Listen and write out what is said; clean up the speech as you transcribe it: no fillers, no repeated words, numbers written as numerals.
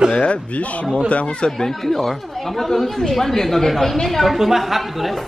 É, vixe, montanha-russa é bem pior. A montanha-russa sente mais medo, na verdade. Só que foi mais rápido, né?